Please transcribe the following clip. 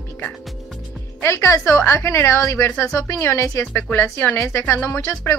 El caso ha generado diversas opiniones y especulaciones, dejando muchas preguntas.